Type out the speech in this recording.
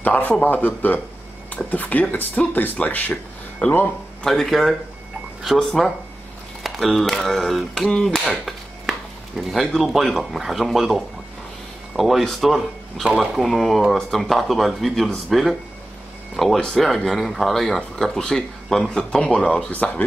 تعرفوا بعد التفكير it still tastes like shit. المهم هيدي كانت شو اسمها؟ ال king egg، يعني هيدي البيضة من حجم بيضتنا. الله يستر، ان شاء الله تكونوا استمتعتوا بهالفيديو الزبالة. الله يساعد، يعني علي أنا فكرته شيء طلع مثل الطنبله أو شيء سحبه.